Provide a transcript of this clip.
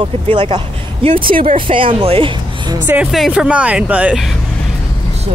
Could be like a YouTuber family. Same thing for mine, but.